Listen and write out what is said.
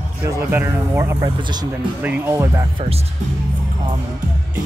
Feels a little better in a more upright position than leaning all the way back first. In